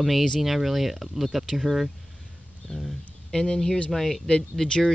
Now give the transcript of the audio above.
Amazing. I really look up to her. And then here's the